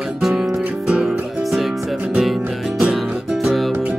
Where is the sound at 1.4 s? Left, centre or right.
Centre.